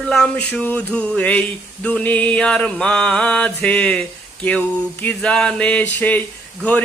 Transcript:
শুধু এই দুনিয়ার মাঝে, কেউ কি জানে সেই ঘড়ি।